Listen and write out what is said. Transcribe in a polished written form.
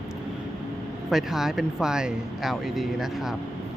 ไฟท้ายเป็นไฟ LED นะครับ